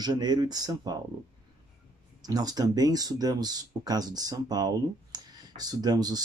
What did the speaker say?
Janeiro e de São Paulo. Nós também estudamos o caso de São Paulo, estudamos os